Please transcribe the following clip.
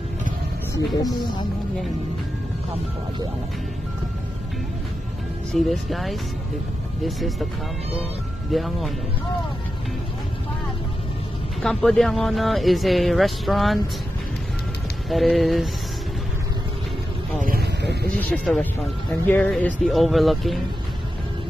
See this? Campo de Angono. See this, guys? This is the Campo de Angono. Campo de Angono is a restaurant that is, oh yeah, it's just a restaurant. And here is the overlooking.